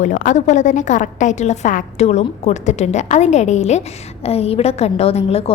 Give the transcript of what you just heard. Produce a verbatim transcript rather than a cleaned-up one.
അതുപോലെ തന്നെ കറക്റ്റായിട്ടുള്ള ഫാക്റ്റുകളും കൊടുത്തിട്ടുണ്ട്. അതിന്റെ ഇടയിൽ ഇവിടെ കണ്ടോ നിങ്ങൾ?